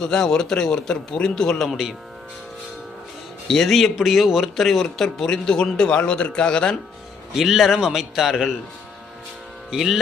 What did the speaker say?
தான் ஒருத்தரை ஒருத்தர் புரிந்து கொள்ள முடியும். எது எப்படியோ ஒருத்தரை ஒருத்தர் புரிந்து கொண்டு வாழ்வதற்காக தான் இல்லறம் அமைத்தார்கள்.